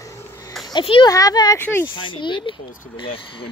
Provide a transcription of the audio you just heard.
If you haven't actually seen,